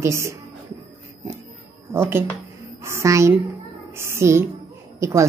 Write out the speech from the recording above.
This. Okay, sine C equals.